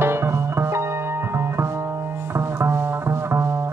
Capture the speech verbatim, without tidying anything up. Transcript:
(no speech)